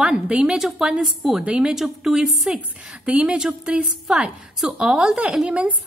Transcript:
1. The image of 1 is 4. The image of 2 is 6. The image of 3 is 5. So all the elements